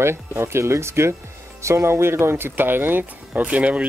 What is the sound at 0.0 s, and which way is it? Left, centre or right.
Speech, right.